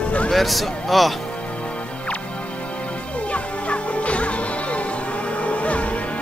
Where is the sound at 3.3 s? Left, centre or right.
Left.